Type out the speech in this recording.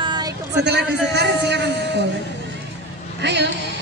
Setelah disetel silakan boleh. Ayo.